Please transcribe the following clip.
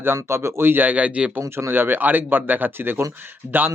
যান তবে ওই জায়গায় যেয়ে পৌঁছানো যাবে। আরেকবার দেখাচ্ছি, দেখুন ডান।